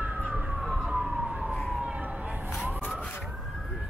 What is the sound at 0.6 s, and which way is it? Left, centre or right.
Emergency vehicle, centre.